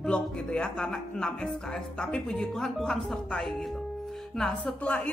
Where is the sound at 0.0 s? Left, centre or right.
Left.